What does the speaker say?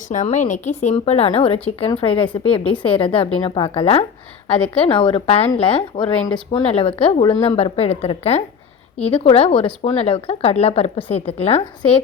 நம்ம இன்றைக்கி சிம்பிளான ஒரு chicken fry recipe எப்படி செய்கிறது அப்படின்னு பார்க்கலாம். அதுக்கு நான் ஒரு பேனில் ஒரு 2 ஸ்பூன் அளவுக்கு உளுந்தம்பருப்பு எடுத்திருக்கேன். இது கூட ஒரு ஸ்பூன் அளவுக்கு கடலைப்பருப்பு சேர்த்துக்கலாம்.